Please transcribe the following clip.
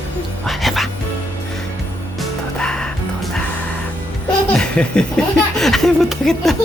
와, 해봐. 도닥 도닥. 못하겠다.